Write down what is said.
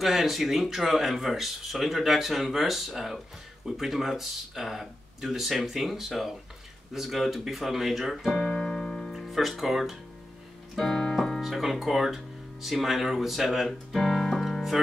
Go ahead and see the intro and verse. So introduction and verse, we pretty much do the same thing. So let's go to B flat major, first chord, second chord, C minor with 7, third.